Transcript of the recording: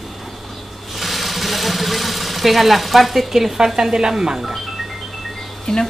Pegan las partes que le faltan de las mangas. Y no.